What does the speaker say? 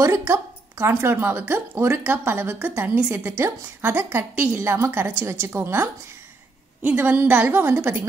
1 cup cornflour மாவுக்கு 1 cup அளவுக்கு தண்ணி சேர்த்துட்டு அதை கட்டி இல்லாமல் கரைச்சி வச்சுக்கோங்க. இது வந்து அல்வா வந்து பார்த்திங்கன்னா.